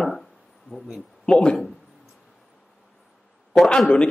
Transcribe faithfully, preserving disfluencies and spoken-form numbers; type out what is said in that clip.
Mukmin. Mukmin. Quran lho niki.